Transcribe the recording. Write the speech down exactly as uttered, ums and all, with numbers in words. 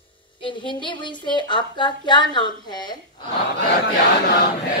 In Hindi we say, आपका क्या नाम है? आपका क्या नाम है?